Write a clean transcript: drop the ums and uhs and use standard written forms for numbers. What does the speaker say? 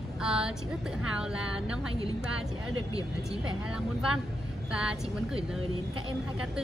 Chị rất tự hào là năm 2003 chị đã được điểm là 9,25 môn văn. Và chị muốn gửi lời đến các em 2K4.